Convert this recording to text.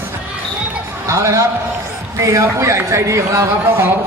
เอาละครับ นี่ครับผู้ใหญ่ใจดีของเราครับก็ขอ